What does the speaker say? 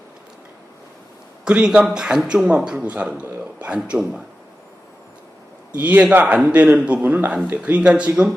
그러니까 반쪽만 풀고 사는 거예요. 반쪽만. 이해가 안 되는 부분은 안 돼. 그러니까 지금.